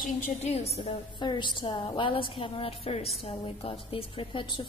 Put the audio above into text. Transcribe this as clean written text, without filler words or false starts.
To introduce the first wireless camera at first, we got this prepared to.